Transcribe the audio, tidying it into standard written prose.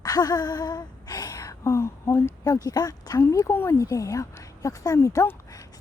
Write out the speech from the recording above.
여기가 장미공원이래요. 역삼이동.